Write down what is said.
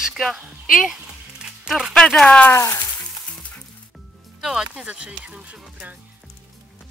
I torpeda! To ładnie zaczęliśmy grzybobranie.